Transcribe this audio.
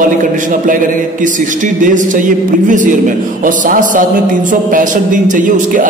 वाली condition apply करेंगे कि 60 डेज चाहिए प्रीवियस ईयर में और साथ साथ में 365 दिन चाहिए उसके।